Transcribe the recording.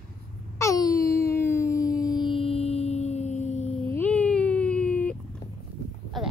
Okay.